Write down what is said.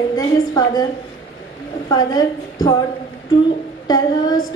And then his father thought to tell her a